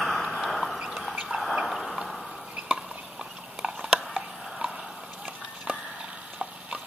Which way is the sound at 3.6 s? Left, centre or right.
Centre.